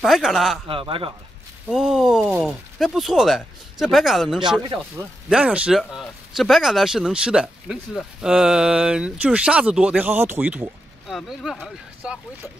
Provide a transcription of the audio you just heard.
白疙瘩。啊，白疙瘩。哦，还不错嘞，这白疙瘩能吃。 2个小时。 2小时。这白疙瘩是能吃的。能吃的。就是沙子多，得好好吐一吐。啊，没错，沙回整。